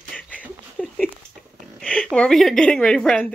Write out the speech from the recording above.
We're over here getting ready for Anthony.